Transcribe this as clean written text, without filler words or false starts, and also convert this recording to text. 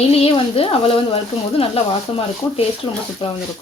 நெய்லேயே வந்து அவலை வந்து வறுக்கும் போது நல்லா வாசமாக இருக்கும், டேஸ்ட் ரொம்ப சூப்பராக வந்து இருக்கும்.